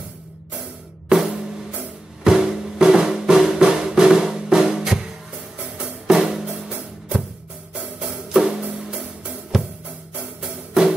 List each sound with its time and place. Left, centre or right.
1.1 s music: centre
6.0 s drum: centre
8.0 s music: centre
9.5 s drum kit: centre
10.7 s music: centre